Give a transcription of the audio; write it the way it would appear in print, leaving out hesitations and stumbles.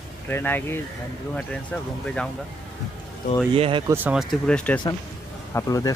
Train आएगी, मैं निकलूँगा train से, रूम पे जाऊँगा। तो ये है कुछ समस्तीपुर स्टेशन, आप लोग देख।